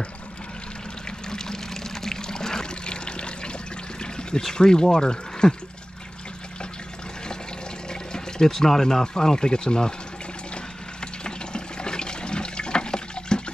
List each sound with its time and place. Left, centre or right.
1.3 s water: left
4.0 s pour: left
4.6 s speech: left
7.9 s speech: left
10.5 s water: left